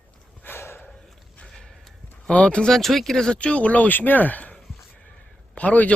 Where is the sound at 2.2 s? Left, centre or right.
Left.